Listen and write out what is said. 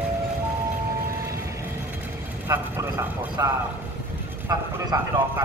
ท่านผู้โดยสารโปรดทราบ ท่านผู้โดยสารที่รอการ